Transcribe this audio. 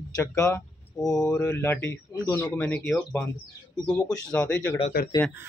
जग्गा और लाडी, उन दोनों को मैंने किया बंद, क्योंकि वो कुछ ज़्यादा ही झगड़ा करते हैं।